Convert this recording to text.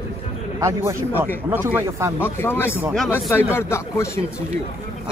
How do you worship God? I'm not talking about your family. Okay, let's divert that question to you.